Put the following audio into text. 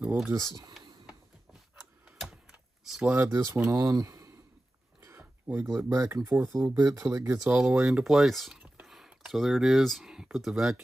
We'll just slide this one on, wiggle it back and forth a little bit till it gets all the way into place. So there it is. Put the vacuum.